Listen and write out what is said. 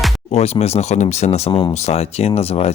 Ось ми знаходимося на самому сайті, називається.